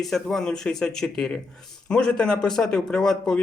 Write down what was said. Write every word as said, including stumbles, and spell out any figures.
два нуль шістдесят чотири. Можете написати в приват.